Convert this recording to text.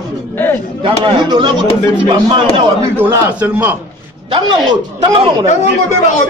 1000 dollars, tofuti bamanda wa 1000 dollars seulement. Tanga ngo, tanga mbongo.